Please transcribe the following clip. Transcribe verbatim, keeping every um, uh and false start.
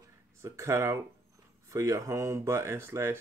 It's a cutout for your home button slash.